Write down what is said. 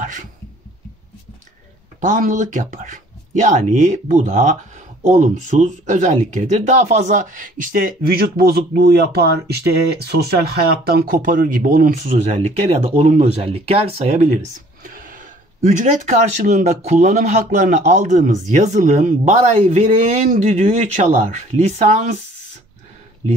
Bağımlılık yapar. Yani bu da olumsuz özelliklerdir. Daha fazla işte vücut bozukluğu yapar, işte sosyal hayattan koparır gibi olumsuz özellikler ya da olumlu özellikler sayabiliriz. Ücret karşılığında kullanım haklarını aldığımız yazılım parayı verin düdüğü çalar. Lisans.